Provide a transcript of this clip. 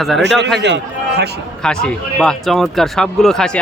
হাজার। এটাও খাসি? খাসি। খাসি, বাহ চমৎকার, সবগুলো খাসি।